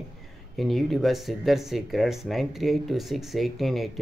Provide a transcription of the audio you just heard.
In YouTube as Siddhar Secrets, 9382689.